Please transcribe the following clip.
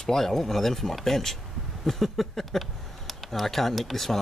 Display. I want one of them for my bench. No, I can't nick this one.